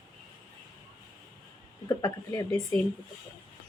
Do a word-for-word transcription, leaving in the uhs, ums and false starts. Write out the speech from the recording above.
இதுக்கு பக்கத்துலேயே அப்படியே சேம் குத்த போகிறோம்.